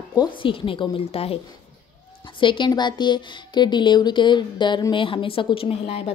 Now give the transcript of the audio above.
आपको सीखने को मिलता है। सेकंड बात ये कि डिलीवरी के डर में हमेशा कुछ महिलाएं।